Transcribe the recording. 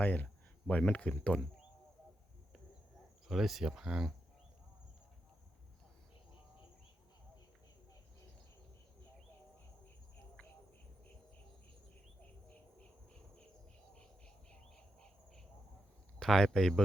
ล่ะ บ่ให้มันขึ้นต้น ก็เลยเสียบห่าง ถ่ายไปเบิ่ง